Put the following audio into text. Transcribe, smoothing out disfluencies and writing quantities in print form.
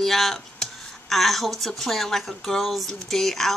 Up. I hope to plan like a girls' day out.